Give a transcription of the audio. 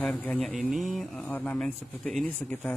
Harganya ini ornamen seperti ini sekitar